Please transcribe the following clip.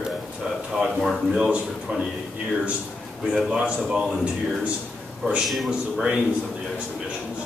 At Todmorden Mills for 28 years. We had lots of volunteers. Of course, she was the brains of the exhibitions.